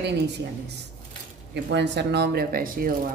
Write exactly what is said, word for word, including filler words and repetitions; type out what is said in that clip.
Iniciales, que pueden ser nombre, apellido o